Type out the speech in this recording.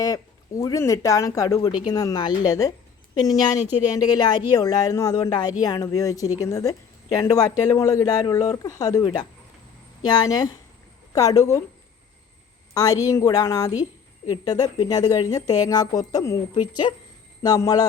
ഉഴുന്നിട്ടാണ് കടുക് പൊട്ടിക്കുന്നത് നല്ലത്. പിന്നെ ഞാൻ ഇച്ചിരി എന്റെ കയ്യിൽ അരിയേ ഉള്ളായിരുന്നു, അതുകൊണ്ട് അരിയാണ് ഉപയോഗിച്ചിരിക്കുന്നത്. 2 വറ്റൽമുളക് ഇടാനുള്ളവർക്ക് അതും ഇടാം. ഞാൻ കടുകും അരിയും കൂടാണ് ആദ്യം ഇട്ടത്. പിന്നെ അത് കഴിഞ്ഞ് തേങ്ങാക്കൊത്ത് മൂപ്പിച്ച് നമ്മൾ.